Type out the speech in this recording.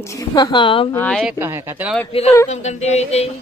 हाँ। आए कहे खातिर हमें फिर रास्ते में गंदी हो जाई।